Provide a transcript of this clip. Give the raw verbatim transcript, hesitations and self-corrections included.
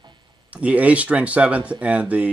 The A string seventh and the